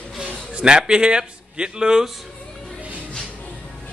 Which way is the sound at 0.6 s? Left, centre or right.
Right.